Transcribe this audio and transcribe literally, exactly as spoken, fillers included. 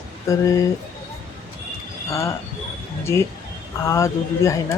तर हा म्हणजे हा जो जुडी आहे ना.